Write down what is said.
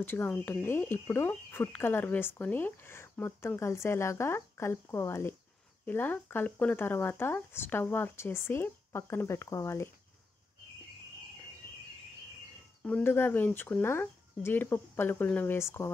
రుచిగా ఉంటుంది. ఇప్పుడు ఫుడ్ కలర్ వేసుకొని మొత్తం కలిసేలాగా కలుపుకోవాలి. ఇలా కలుపుకున్న తర్వాత స్టవ్ ఆఫ్ చేసి పక్కన పెట్టుకోవాలి. ముందుగా వేయించుకున్న జీడిపప్పు పలుకులను వేసుకోవాలి.